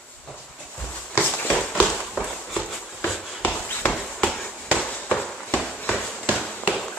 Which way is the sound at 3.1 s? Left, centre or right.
Centre.